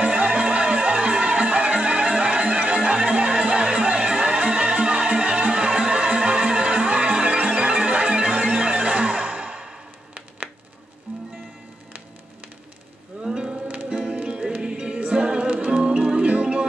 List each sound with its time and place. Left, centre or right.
0.0 s music: right
13.2 s music: centre